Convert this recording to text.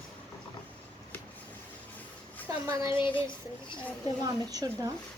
Sen bana verirsin. Evet, devam et şuradan.